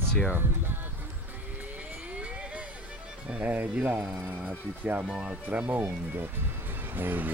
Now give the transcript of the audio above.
Di là assistiamo al tramonto.